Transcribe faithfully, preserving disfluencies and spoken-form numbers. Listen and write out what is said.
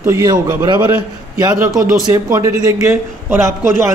तो ये होगा, बराबर है। याद रखो दो सेम क्वांटिटी देंगे और आपको जो।